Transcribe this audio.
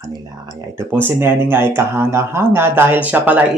Kanila. Kaya ito pong si Neneng ay kahanga-hanga dahil siya pala ay